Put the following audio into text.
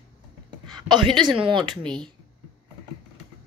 Oh, he doesn't want me.